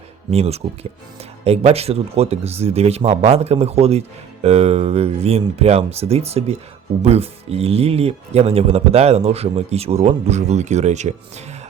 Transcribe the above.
Мінус кубки. А як бачите, тут котик з дев'ятьма банками ходить, він прям сидить собі, убив і Лілі, я на нього нападаю, наношу йому якийсь урон, дуже великий, до речі.